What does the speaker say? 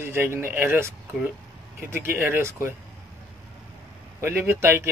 Jai kena arrest kuri, etu ke arrest koi. Hoile bi tai ke.